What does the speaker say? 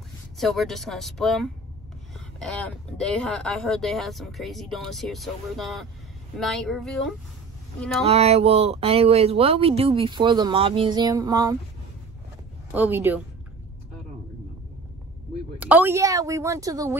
So we're just gonna split them. And I heard they have some crazy donuts here, so we're gonna might review, you know. All right, well, anyways, what did we do before the Mob Museum, Mom? What did we do? I don't remember. We were Oh yeah, we went to the